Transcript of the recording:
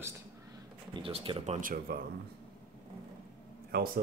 You just get a bunch of Elsa.